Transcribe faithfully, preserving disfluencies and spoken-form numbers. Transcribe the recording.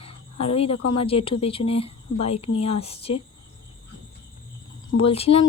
আর ওই দেখো আমার জেঠু পেছনে বাইক নিয়ে আসছে। বলছিলাম।